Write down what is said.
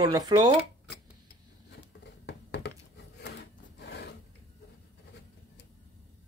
On the floor.